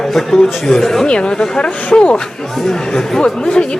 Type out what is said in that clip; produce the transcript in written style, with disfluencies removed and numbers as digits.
Так получилось. Не, ну это хорошо. Вот, мы же не